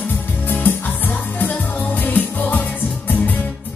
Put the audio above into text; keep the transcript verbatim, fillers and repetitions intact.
А завтра Новый год.